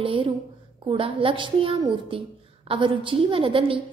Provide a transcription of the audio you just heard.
ಮಹಿಳೆಯರು ಕೂಡ ಲಕ್ಷ್ಮಿಯ ಮೂರ್ತಿ. ಅವರು ಜೀವನದಲ್ಲಿ.